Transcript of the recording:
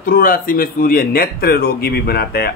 शत्रु राशि में सूर्य नेत्र रोगी भी बनाता है।